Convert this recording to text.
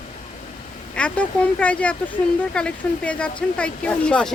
এত কম প্রাইজে এত সুন্দর কালেকশন পেয়ে যাচ্ছেন, তাই কেউ মিস।